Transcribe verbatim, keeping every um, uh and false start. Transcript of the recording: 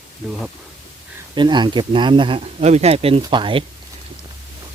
ดูครับ เป็นอ่างเก็บน้ำนะฮะเออไม่ใช่เป็นฝาย